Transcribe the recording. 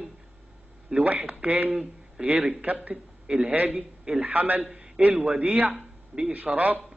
لواحد تاني غير الكابتن الهادي الحمل الوديع بإشارات.